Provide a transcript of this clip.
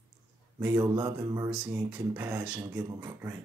May your love and mercy and compassion give them strength.